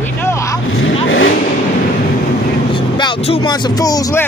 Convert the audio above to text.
You know, About 2 months of fools left.